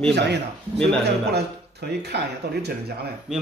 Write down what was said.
不相信他，所以我才过来特意看一下，到底真的假的。明。